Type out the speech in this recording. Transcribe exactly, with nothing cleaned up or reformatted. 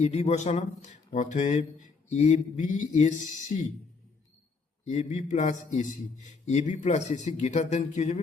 এডি বসালাম। অতএব A B A C, A B plus A C, A B plus A C greater than কী হয়ে যাবে?